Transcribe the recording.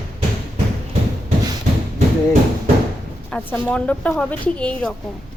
আচ্ছা, মণ্ডপটা হবে ঠিক এই রকম।